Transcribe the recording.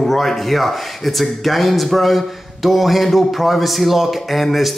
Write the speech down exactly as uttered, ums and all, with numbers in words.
Right here. It's a Gainsborough door handle, privacy lock, and there's